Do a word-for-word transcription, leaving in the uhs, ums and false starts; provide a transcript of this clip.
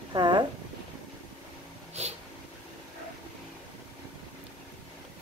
Ha?